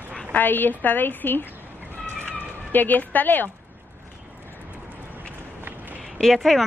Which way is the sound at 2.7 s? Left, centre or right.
Left.